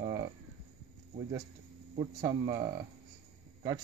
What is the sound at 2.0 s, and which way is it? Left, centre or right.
Speech, centre.